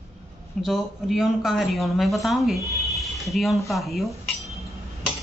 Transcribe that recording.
जो रियोन का है रियोन में बताऊंगी, रियोन का ही हो।